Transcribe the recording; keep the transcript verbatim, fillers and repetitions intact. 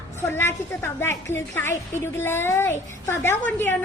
คนแรกที่จะตอบได้คือใครไปดูกันเลย ตอบได้คนเดียว.